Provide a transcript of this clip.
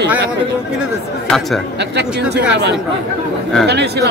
আচ্ছা, একটা কিনছি ওনার বাড়িতে। হ্যাঁ। ওখানেই ছিলাম।